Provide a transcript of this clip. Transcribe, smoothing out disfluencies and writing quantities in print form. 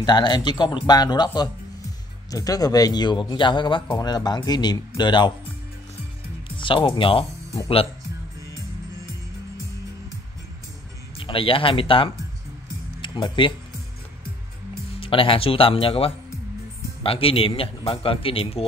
Hiện tại là em chỉ có được 3 đô đốc thôi. Được trước rồi về nhiều mà cũng giao hết các bác. Còn đây là bản kỷ niệm đời đầu, 6 hột nhỏ, một lịch. Con này giá 28, bạch khuyết. Con này hàng sưu tầm nha các bác. Bản kỷ niệm nha, bản kỷ niệm của.